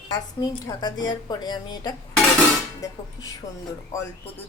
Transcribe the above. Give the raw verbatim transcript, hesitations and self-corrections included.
পাঁচ মিনিট ঢাকা দেওয়ার পরে আমি এটা খুলে দেখো কি সুন্দর অল্প দুধ।